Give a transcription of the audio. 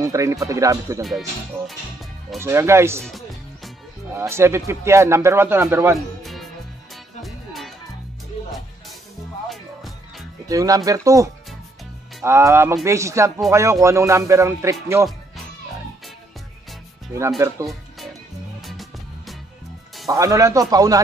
Training pati ginamit ko dyan guys. Oh. So yan guys. 750 yan. Number 1 to, number 1. Ito yung number 2. Mag-message lang po kayo kung anong number ang trip nyo. Yan. Ito yung number 2. Paano lang to, paunahan.